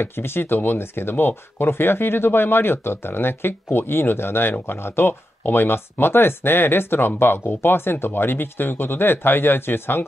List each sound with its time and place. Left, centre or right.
0.0 s speech: left